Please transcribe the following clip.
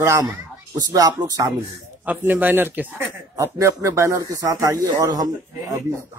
Programme है, उसमें आप लोग शामिल हैं। अपने बैनर के साथ, अपने अपने बैनर के साथ आइए। और हम अभी।